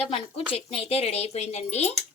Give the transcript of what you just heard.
మనకు చట్నీ అయితే రెడీ అయిపోయిందండి.